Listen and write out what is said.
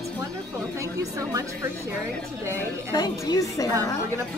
It's wonderful. Thank you so much for sharing today. And, Thank you, Sarah. We're going to